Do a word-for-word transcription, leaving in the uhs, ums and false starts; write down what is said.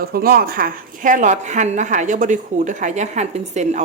ถั่วงอกค่ะ แครอทหั่นนะคะอย่าบ่ได้ขูดนะคะอย่าหั่นเป็นเส้นเอา